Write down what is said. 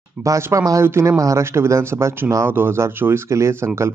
भाजपा महायुति ने महाराष्ट्र विधानसभा चुनाव 2024 के लिए संकल्प।